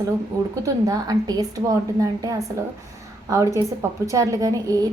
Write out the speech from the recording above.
ఉడుకుతుందా and taste బాగుంటుందా అంటే అసలు ఆవిడ చేసే పప్పుచారులు కానీ.